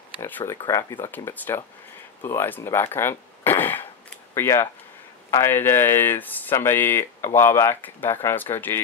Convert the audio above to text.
And it's really crappy looking, but still, blue eyes in the background. But yeah, I had somebody a while back when I was GoJD